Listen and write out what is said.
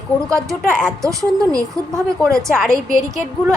কারুকার্যটা এত সুন্দর নিখুঁতভাবে করেছে। আর এই ব্যারিকেডগুলো।